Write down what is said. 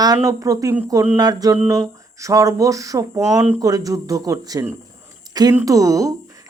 প্রতিম কন্যার জন্য সর্বস্ব পণ করে যুদ্ধ করছেন, কিন্তু।